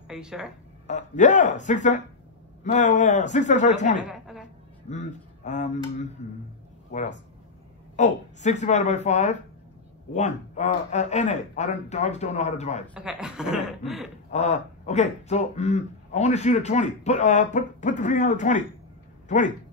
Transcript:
Are you sure? Yeah, 6 times, no, 6 times 5, 20. Okay. What else? Oh, 6 divided by 5, 1. NA. Dogs don't know how to divide. Okay. Okay, so I want to shoot at 20. Put the thing on the 20. 20.